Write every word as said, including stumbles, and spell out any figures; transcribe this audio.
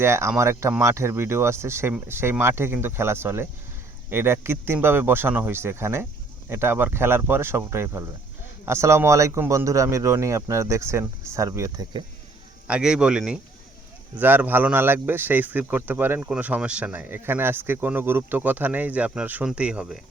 আমার একটা মাঠের ভিডিও আছে, সেই সেই মাঠে কিন্তু খেলা চলে। এটা কৃত্রিমভাবে বসানো হয়েছে এখানে, এটা আবার খেলার পরে সব উঠাই ফেলবে। আসসালামু আলাইকুম বন্ধুরা, আমি রনি, আপনারা দেখছেন সার্বিয়া থেকে। আগেই বলিনি, যার ভালো না লাগবে সেই স্কিপ করতে পারেন, কোনো সমস্যা নাই। এখানে আজকে কোনো গুরুত্ব কথা নেই যে আপনার শুনতেই হবে।